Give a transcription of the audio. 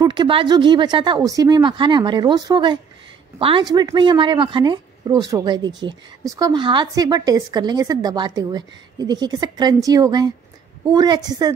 के बाद जो घी बचा था उसी में मखाने हमारे रोस्ट हो गए। 5 मिनट में ही हमारे मखाने रोस्ट हो गए। देखिए इसको हम हाथ से एक बार टेस्ट कर लेंगे ऐसे दबाते हुए। ये देखिए कैसे क्रंची हो गए हैं, पूरे अच्छे से।